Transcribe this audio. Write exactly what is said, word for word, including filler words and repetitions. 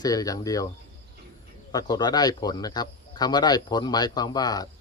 ซลล์อย่างเดียว ปรากฏว่าได้ผลนะครับคำว่าได้ผลหมายความว่า